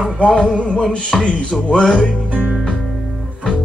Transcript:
Warm when she's away.